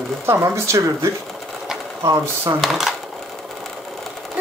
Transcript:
Tamam, biz çevirdik. Abi sen de.